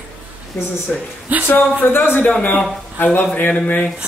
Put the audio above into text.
This is sick. So, for those who don't know, I love anime.